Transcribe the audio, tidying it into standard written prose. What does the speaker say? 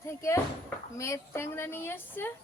থেকে মেয়ের ট্যাংরা নিয়ে এসছে।